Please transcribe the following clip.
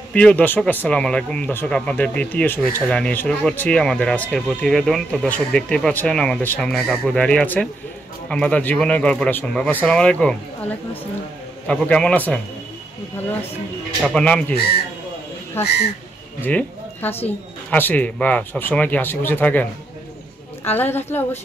প্রিয় দর্শক, আসসালামু আলাইকুম। দর্শক, আপনাদের প্রীতি ও শুভেচ্ছা জানিয়ে শুরু করছি আমাদের আজকের প্রতিবেদন। তো দর্শক, দেখতেই পাচ্ছেন আমাদের সামনে এক আপু দাঁড়িয়ে আছে, আমরা তার জীবনের গল্পটা শুনবো। আসসালামু আলাইকুম। ওয়ালাইকুম আসসালাম। আপু কেমন আছেন? ভালো আছি। আপনার নাম কি? হাসি। জি? হাসি। হাসি। বা সবসময় কি হাসি খুশি থাকেন? আল্লাহ রাখলে অবশ্যই।